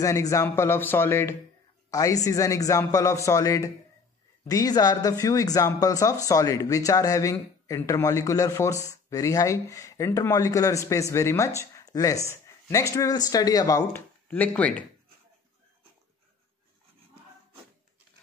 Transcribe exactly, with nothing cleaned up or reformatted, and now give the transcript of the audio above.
An example of solid. Ice is an example of solid. These are the few examples of solid which are having intermolecular force very high, intermolecular space very much less. Next we will study about liquid.